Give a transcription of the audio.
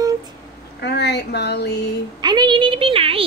All right, Molly. I know you need to be nice.